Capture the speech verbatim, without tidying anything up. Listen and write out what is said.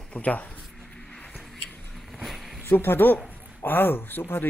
보자. 소파도, 아우, 소파도.